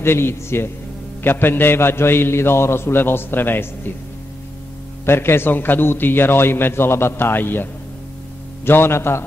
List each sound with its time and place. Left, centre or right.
0.0 s a man's voice: left
5.0 s a man's voice: left
8.6 s a man's voice: left